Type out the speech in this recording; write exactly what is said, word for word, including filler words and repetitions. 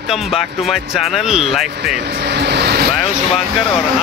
Welcome back to my channel Life Tales. मैं हूं शुभांकर और।